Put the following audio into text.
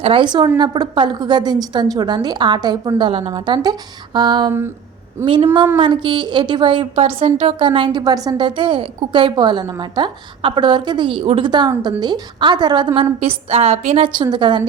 Rice వండినప్పుడు పలుకుగా దించుతాం చూడండి, ఆ type ఉండాలన్నమాట. అంటే మినిమం మనకి 85% ఒక 90% అయితే కుక్ అయిపోవాలన్నమాట. అప్పటి వరకు ఇది ఉడుకుతూ ఉంటుంది. ఆ తర్వాత మనం పీనట్స్ ఉంది కదండి.